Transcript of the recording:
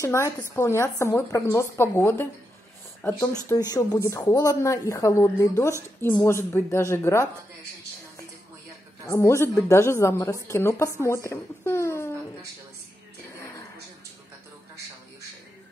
Начинает исполняться мой прогноз погоды о том, что еще будет холодно и холодный дождь, и может быть даже град, а может быть даже заморозки. Ну, посмотрим.